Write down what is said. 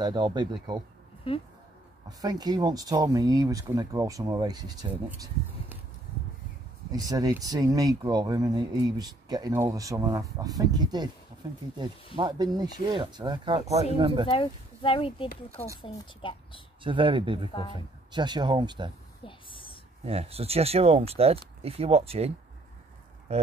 Or biblical. I think he once told me he was going to grow some Oasis turnips. He said he'd seen me grow them and he was getting hold of some, and I think he did. I think he did. Might have been this year actually, I can't quite remember. It seems a very, very biblical thing to get. It's a very biblical thing. Cheshire Homestead. Yes. Yeah, so Cheshire Homestead, if you're watching,